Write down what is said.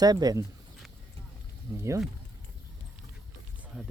7. Yun.